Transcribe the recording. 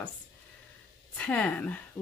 10.